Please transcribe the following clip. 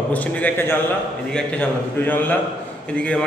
পশ্চিম দিকে একটা জানলা, এদিকে একটা জানলা, দুটো জানলা। এদিকে আমার।